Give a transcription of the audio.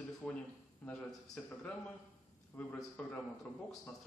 Телефоне, нажать «Все программы», выбрать программу Dropbox, настроить.